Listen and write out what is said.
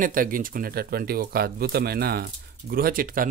తగ్గించుకునేటటువంటి ఒక అద్భుతమైన గృహ చిట్కాను.